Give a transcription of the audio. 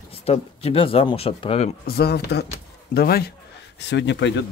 Тебя замуж отправим завтра. Давай. Сегодня пойдет.